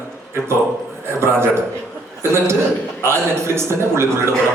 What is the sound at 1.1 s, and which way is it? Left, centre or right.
A man's voice, right.